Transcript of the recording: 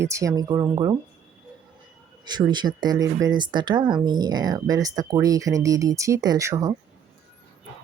দিয়েছি আমি গরম গরম সরিষার তেলের বেরেস্তাটা আমি বেরেস্তা করে এখানে দিয়ে দিয়েছি তেলসহ।